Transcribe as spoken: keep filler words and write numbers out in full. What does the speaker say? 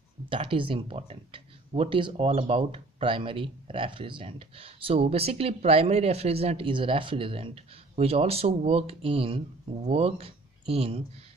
That is important. What is all about primary refrigerant? So basically primary refrigerant is a refrigerant which also work in work in.